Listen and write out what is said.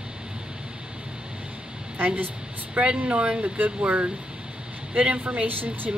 I'm just spreading on the good word, good information to